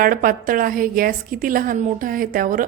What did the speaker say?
जाड पातळ आहे, गॅस किती लहान मोठा आहे त्यावर.